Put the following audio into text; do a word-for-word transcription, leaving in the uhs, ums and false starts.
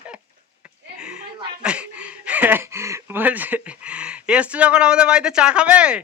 বলছে এসছো যখন আমাদের বাড়িতে চা খাবে।